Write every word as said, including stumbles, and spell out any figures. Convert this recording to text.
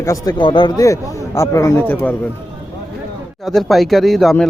কাছ থেকে অর্ডার দিয়ে আপনারা নিতে পারবেন। তাদের পাইকারি দামে।